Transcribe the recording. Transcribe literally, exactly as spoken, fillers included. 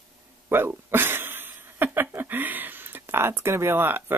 Whoa. That's gonna be a lot, folks.